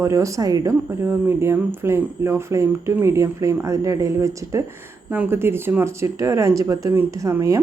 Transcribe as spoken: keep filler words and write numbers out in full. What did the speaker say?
ഓരോ സൈഡും ഒരു medium flame, low flame to medium flame അതിന്റെ ഇടയിൽ വെച്ചിട്ട് നമുക്ക് തിരിച്ച് മറിച്ചിട്ട് ഒരു അഞ്ച് പത്ത് മിനിറ്റ് സമയം.